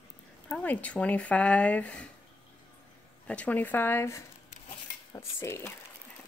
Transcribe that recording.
Probably 25 by 25. Let's see. I have